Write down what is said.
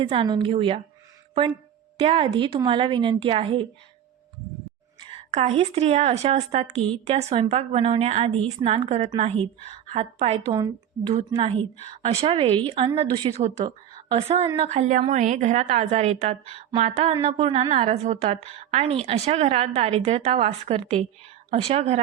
जाणून घेऊया. पण त्याआधी तुम्हाला विनंती आहे. काही स्त्रिया अशा असतात की त्या स्वयंपाक बनवण्याआधी स्नान करत नाहीत, हातपाय तोंड धुत नाहीत. अशा वेळी अन्न दूषित होतं. असं अन्न खाल्ल्यामुळे घरात आजार येतात, माता अन्नपूर्णा नाराज होतात आणि अशा घरात दारिद्र्यता वास करते. अशा घरात.